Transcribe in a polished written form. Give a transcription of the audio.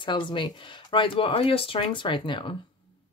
Tells me. Right, what are your strengths right now?